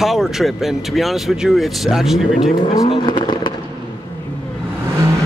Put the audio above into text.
Power trip, and to be honest with you, it's actually ridiculous how